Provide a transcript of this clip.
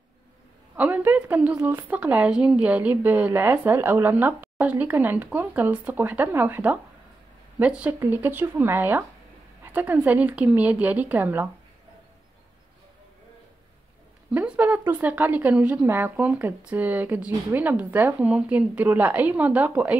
ومن بعد كندوز نلصق العجين ديالي بالعسل اولا ال nappage اللي كان عندكم، كنلصق وحده مع وحده بهذا الشكل اللي كتشوفوا معايا حتى كنسالي الكمية ديالي كاملة. بالنسبة للتلصيقه اللي كنوجد معكم كتجي زوينة بزاف، وممكن ديروا لها اي مذاق واي.